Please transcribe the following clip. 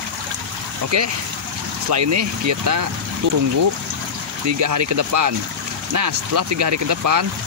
Oke, setelah ini kita tunggu 3 hari ke depan. Nah, setelah 3 hari ke depan,